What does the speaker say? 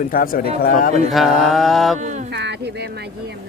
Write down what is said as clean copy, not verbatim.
คุณครับ สวัสดีครับ ขอบคุณครับ ค่ะที่แวะมาเยี่ยม